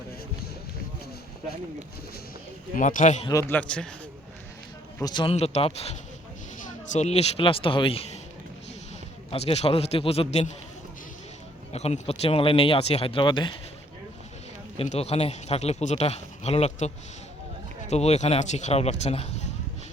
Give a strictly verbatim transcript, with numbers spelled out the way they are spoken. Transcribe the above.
মাথায় রোদ লাগছে, প্রচণ্ড তাপ, চল্লিশ প্লাস তো হবেই। আজকে সরস্বতী পুজোর দিন, এখন পশ্চিমবাংলায় নেই, আছি হায়দ্রাবাদে, কিন্তু ওখানে থাকলে পুজোটা ভালো লাগতো, তবু এখানে আছি, খারাপ লাগছে না।